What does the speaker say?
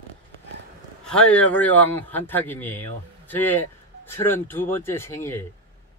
Hi everyone, 환타김이에요. 저의 32번째 생일.